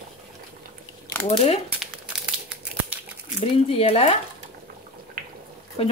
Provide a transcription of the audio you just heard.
ஒரு பிரிஞ்சி இலை.